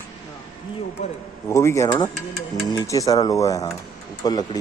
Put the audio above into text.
हाँ, ये ऊपर है। वो भी कह रहा हूँ ना, नीचे सारा लोहा है। हाँ, ऊपर लकड़ी।